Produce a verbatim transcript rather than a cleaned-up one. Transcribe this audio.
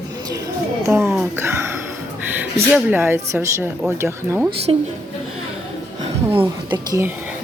Так, з'являється вже одяг на осінь. О, такі.